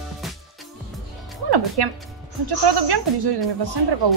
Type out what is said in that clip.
Buono perché il cioccolato bianco di solito mi fa sempre paura.